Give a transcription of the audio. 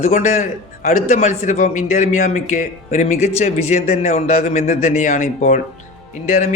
അതുകൊണ്ട് അടുത്ത മത്സരവും ഇന്റർ മിയാമിക്ക് ഒരു മികച്ച വിജയം തന്നെ ഉണ്ടാകുമെന്ന് തന്നെയാണ് ഇപ്പോൾ ഇന്റർ.